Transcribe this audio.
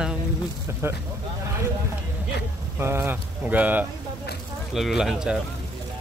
Wah, semoga selalu lancar.